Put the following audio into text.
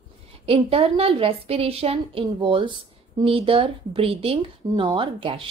Internal respiration involves neither breathing nor gas.